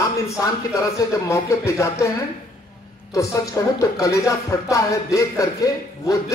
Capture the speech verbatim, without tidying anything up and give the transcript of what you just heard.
आम इंसान की तरह से जब मौके पे जाते हैं तो सच कहूं तो कलेजा फटता है देख करके वो।